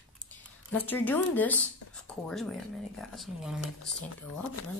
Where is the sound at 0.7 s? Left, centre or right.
Centre.